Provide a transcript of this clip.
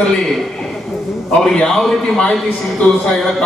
ಅವ್ರಿಗೆ ಯಾವ ರೀತಿ ಮಾಹಿತಿ ಸಿಗ್ತು ಸಹ ಹೇಳಕ್.